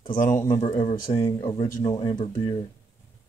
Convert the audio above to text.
Because I don't remember ever seeing original amber beer.